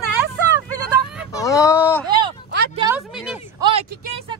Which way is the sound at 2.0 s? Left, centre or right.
Centre.